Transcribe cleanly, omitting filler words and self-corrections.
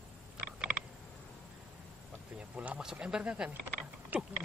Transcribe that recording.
Oke. Waktunya pulang, masuk ember nggak nih? Aduh.